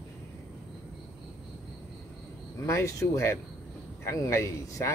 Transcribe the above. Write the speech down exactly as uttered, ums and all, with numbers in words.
Mai su hẹn tháng ngày xa.